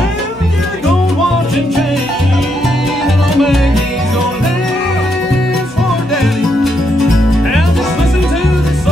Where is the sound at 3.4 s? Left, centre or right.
Centre.